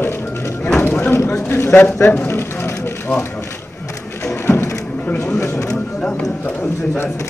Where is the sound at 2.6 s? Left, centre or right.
Left.